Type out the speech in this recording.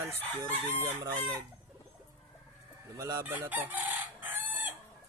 Pure William Roundhead. Lumalaban na to.